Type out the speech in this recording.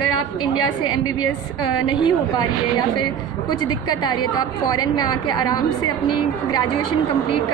अगर आप इंडिया से MBBS नहीं हो पा रही है या फिर कुछ दिक्कत आ रही है तो आप फॉरेन में आके आराम से अपनी ग्रेजुएशन कंप्लीट।